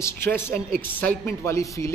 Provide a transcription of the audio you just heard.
Stress and excitement वाली feeling.